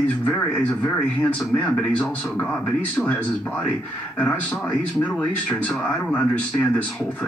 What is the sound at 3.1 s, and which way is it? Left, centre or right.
Speech, left.